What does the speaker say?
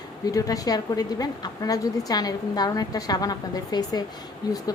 ভিডিওটা শেয়ার করে দিবেন। আপনারা যদি চান এরকম দারুণ একটা সাবান আপনাদের ফেসে ইউজ করতে।